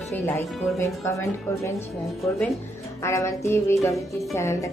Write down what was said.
অবশ্যই লাইক করবেন, কমেন্ট করবেন, শেয়ার করবেন। আর আমার দেব অদিতির চ্যানেলটা।